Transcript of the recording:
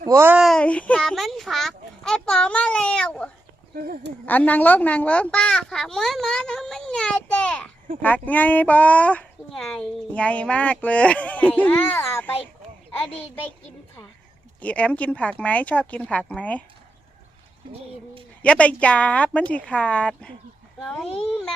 เว้ย ปลามันผัก ไอ้ปอมาแล้ว อันนางลงนางลง ป้าผักมันมาแล้วมันไงแต่ ผักไงบอ ไง ไงมากเลย ไงมากอ่ะไปอดีตไปกินผัก แอมกินผักไหมชอบกินผักไหม กิน อย่าไปจับมันสิขาด น้องแม